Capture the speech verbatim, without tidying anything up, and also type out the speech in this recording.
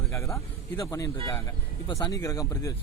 தான் இதை பண்ணிட்டு இருக்காங்க. இப்போ சனி கிரகம் பிரதிஷ்டை.